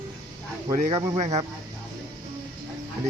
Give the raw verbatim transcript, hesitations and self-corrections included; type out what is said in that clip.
สวัสดีครับเพื่อนๆครับ